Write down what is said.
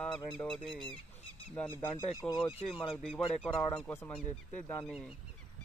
రెండవది దాని దంట ఎక్కువగా వచ్చి మనకు దిగుబడి ఎక్కువ రావడం కోసం అని చెప్తే దాన్ని.